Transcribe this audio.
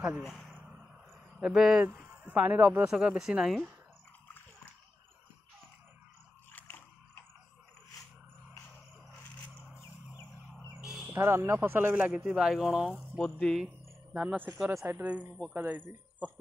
ରଖାଯିବ। ଏବେ ପାଣିର ଆବଶ୍ୟକ ବେଶୀ ନାହିଁ। ଏଠାରେ ଅନ୍ୟ ଫସଲ ବି ଲାଗିଛି, ବାଇଗଣ, ବୋଦି, ଧାନ ସେକରେ ସାଇଡ଼ରେ ବି ପକାଯାଇଛି।